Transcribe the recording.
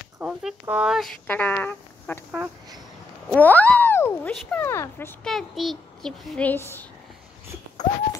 Wow, Wishka, Wishka di fish.